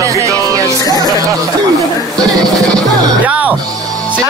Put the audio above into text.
Yao.